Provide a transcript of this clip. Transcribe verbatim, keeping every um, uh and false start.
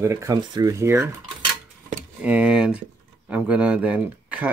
I'm gonna come through here and I'm gonna then cut.